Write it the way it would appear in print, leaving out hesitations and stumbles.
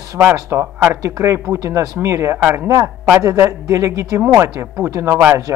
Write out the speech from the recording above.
Svarsto, ar tikrai Putinas mirė ar ne, padeda delegitimuoti Putino valdžią.